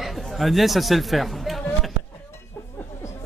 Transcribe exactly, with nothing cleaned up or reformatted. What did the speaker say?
Agnès, ça sait le faire.